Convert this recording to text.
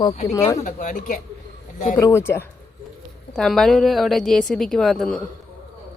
Pokemon, super പൂച്ച. തമ്പാനൂർ അവിടെ JCBക്ക് മാറ്റുന്നു.